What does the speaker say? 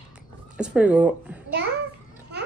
It's pretty good.